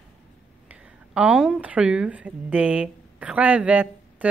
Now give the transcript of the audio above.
On trouve des crevettes.